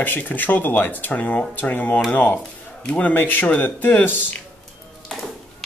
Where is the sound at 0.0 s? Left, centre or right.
Left.